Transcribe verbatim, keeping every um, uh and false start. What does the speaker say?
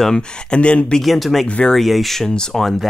And then begin to make variations on that.